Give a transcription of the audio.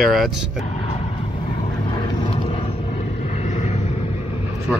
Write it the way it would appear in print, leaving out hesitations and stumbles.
Farads. So we're